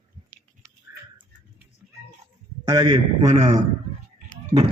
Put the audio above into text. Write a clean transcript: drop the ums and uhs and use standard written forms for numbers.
అలాగే మన.